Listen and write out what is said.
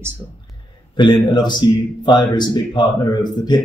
Useful. Brilliant. And obviously, Fiverr is a big partner of the